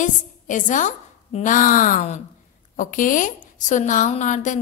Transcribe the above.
Is a noun. Okay, so noun are the